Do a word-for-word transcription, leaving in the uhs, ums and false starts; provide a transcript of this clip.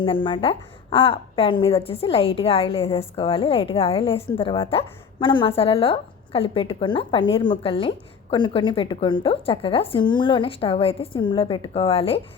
అనమాట. ఆ ప్యాన్ మీద వచ్చేసి లైట్గా ఆయిల్ వేసేసుకోవాలి. లైట్గా ఆయిల్ వేసిన తర్వాత మనం మసాలాలో కలిపెట్టుకున్న పన్నీర్ ముక్కల్ని కొన్ని కొన్ని పెట్టుకుంటూ చక్కగా సిమ్లోనే స్టవ్ అయితే సిమ్లో పెట్టుకోవాలి.